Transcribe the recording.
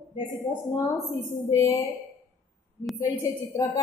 જય શ્રી કૃષ્ણ. શિશુ 2, વિષય છે ચિત્રકામ.